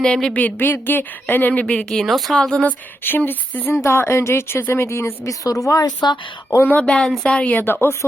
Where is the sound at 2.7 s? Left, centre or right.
Left.